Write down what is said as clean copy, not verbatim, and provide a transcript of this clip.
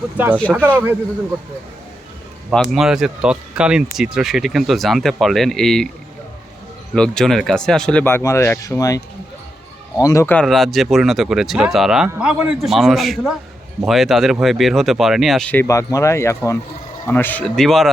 দর্শক, বাগমারার যে তৎকালীন চিত্র সেটি কিন্তু জানতে পারলেন এই লোকজনের কাছে। আসলে বাগমারার একসময় অন্ধকার রাজ্যে পরিণত করেছিল তারা, মানুষ ভয়ে, তাদের ভয়ে বের হতে পারেনি। আর সেই বাগমারায় এখন মানুষ দিবার।